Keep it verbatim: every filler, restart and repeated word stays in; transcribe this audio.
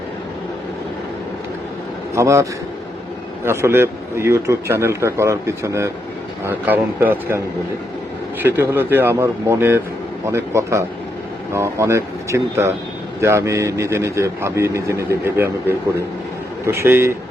আমার আসলে ইউটিউব চ্যানেলটা করার পিছনে কারণটা আজকে আমি বলি। সেটি হলো যে আমার মনের অনেক কথা, অনেক চিন্তা যা আমি নিজে নিজে ভাবি, নিজে নিজে ভেবে আমি বের করি। তো সেই।